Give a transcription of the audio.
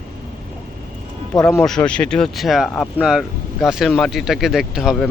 পরামর্শ, সেটি হচ্ছে আপনার গাছের মাটিটাকে দেখতে হবে।